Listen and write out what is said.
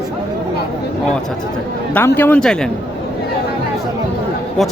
ও আচ্ছা আচ্ছা আচ্ছা। দাম কেমন চাইলেন?